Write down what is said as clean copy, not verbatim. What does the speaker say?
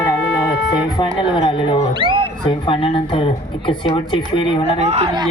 आलेलो आहोत, सेमीफायनलवर आलेलो आहोत. सेमीफायनल नंतर एक शेवटची फेरी होणार आहे, ती म्हणजे.